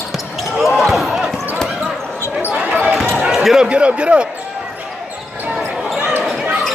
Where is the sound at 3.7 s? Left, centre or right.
Centre.